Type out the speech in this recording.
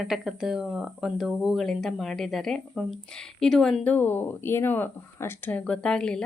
ಕರ್ನಾಟಕದ ಒಂದು ಹೂಗಳಿಂದ ಮಾಡಿದ್ದಾರೆ. ಇದು ಒಂದು ಏನೋ ಅಷ್ಟು ಗೊತ್ತಾಗಲಿಲ್ಲ.